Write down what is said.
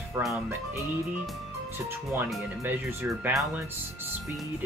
From 80 to 20, and it measures your balance, speed,